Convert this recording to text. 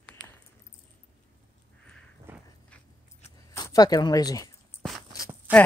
Fuck it, I'm lazy.